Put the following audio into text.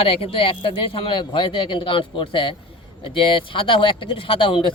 আরে কিন্তু একটা জিনিস আমার ভয়েসে কিন্তু কাউন্ট পড়ছে যে সাদা হয়ে একটা কিন্তু সাদা হুন্ডো।